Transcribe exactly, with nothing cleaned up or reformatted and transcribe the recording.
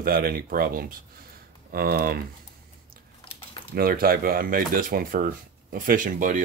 Without any problems. Um, another type of, I made this one for a fishing buddy.